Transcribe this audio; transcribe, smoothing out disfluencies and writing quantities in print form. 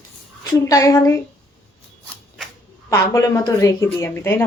চুলটাকে খালি পাগলের মতো রেখে দিই আমি, তাই না?